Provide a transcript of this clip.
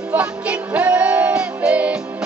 Fucking perfect.